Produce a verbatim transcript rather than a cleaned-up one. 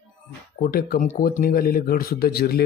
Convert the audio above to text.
कुठे कमकुवत निघालेले घडसुद्धा जिरले.